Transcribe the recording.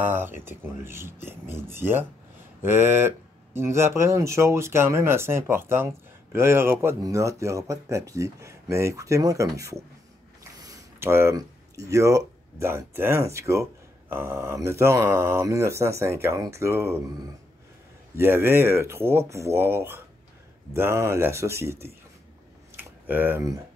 Arts et technologies des médias. Il nous apprenait une chose quand même assez importante. Puis là, il n'y aura pas de notes, il n'y aura pas de papier, mais écoutez-moi comme il faut. Il y a, dans le temps, en tout cas, mettons en 1950, là, il y avait trois pouvoirs dans la société.